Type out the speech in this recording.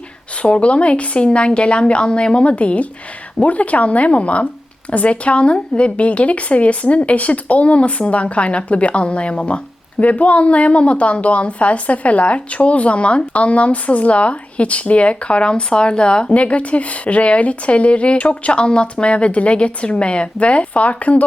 Sorgulama eksiğinden gelen bir anlayamama değil. Buradaki anlayamama, zekanın ve bilgelik seviyesinin eşit olmamasından kaynaklı bir anlayamama. Ve bu anlayamamadan doğan felsefeler çoğu zaman anlamsızlığa, hiçliğe, karamsarlığa, negatif realiteleri çokça anlatmaya ve dile getirmeye ve farkında